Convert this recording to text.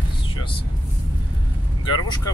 Сейчас горбушка.